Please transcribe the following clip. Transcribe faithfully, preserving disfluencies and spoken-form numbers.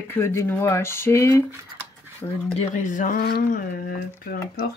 Avec des noix hachées, des raisins, euh, peu importe.